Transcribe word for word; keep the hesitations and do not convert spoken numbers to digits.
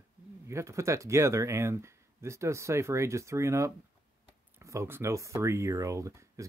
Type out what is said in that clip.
You have to put that together, and this does say for ages three and up. Folks, no three-year-old is